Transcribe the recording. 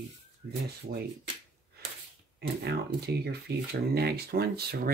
This week and out into your future. Next one,